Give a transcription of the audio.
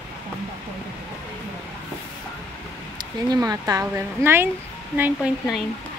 Yan yung mga towel. 9, 9.9.